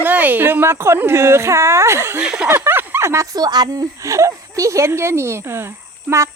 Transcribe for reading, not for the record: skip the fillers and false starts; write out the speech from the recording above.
เลย หรือมาคนถือคะ มักสุอันที่เห็นอยู่นี่ มัก